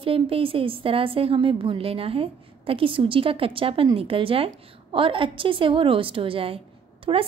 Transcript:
Flame पे इसे इस तरह से हमें भून लेना है ताकि सूजी का कच्चापन निकल जाए और अच्छे से वो रोस्ट हो जाए। थोड़ा।